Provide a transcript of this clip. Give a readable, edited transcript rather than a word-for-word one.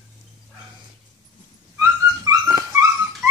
(no speech)